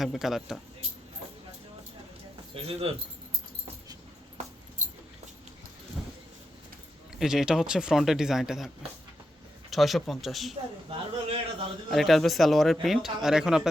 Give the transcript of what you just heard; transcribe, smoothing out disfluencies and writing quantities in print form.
থাকবে কালারটা। এই যে এটা হচ্ছে ফ্রন্টের ডিজাইনটা থাকবে 650। আর এটা আসবে সালোয়ারের প্রিন্ট। আর এখন আপনার।